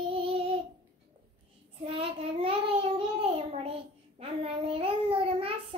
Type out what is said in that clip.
സ്നേഹം നിറയും ഹൃദയമോടെ നമ്മൾ നിറഞ്ഞൊരു മാസം.